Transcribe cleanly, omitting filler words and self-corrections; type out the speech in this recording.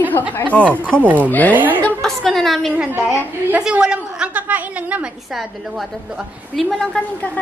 Oh, come on, man. Hanggang Pasko na naming handa yan. Kasi walang, ang kakain lang naman, isa, dalawa, tatlo, lima lang kaming kakain.